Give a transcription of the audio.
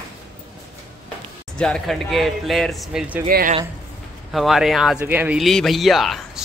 झारखंड के प्लेयर्स मिल चुके हैं हमारे यहाँ, आ चुके हैं विली भैया।